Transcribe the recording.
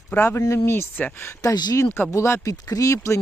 Правильне місце. Та жінка була підкріплення.